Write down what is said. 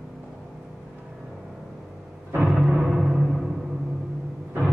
(no speech)